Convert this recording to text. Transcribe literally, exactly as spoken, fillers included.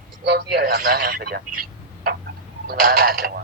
เราเที่ยอะไร ทำได้งานเสร็จยัง มึงล้าแดดจังวะ